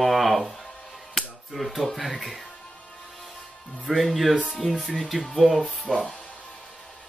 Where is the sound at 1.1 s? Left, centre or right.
Centre.